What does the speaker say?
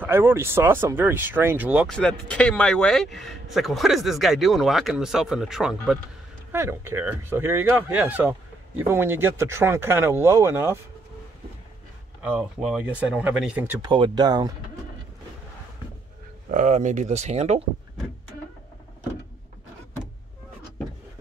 I already saw some very strange looks that came my way. It's like, what is this guy doing locking himself in the trunk? But I don't care. So here you go. Yeah, so even when you get the trunk kind of low enough, oh, well, I guess I don't have anything to pull it down. Maybe this handle?